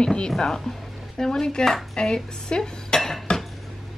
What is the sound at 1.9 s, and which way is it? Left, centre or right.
Dishes, left.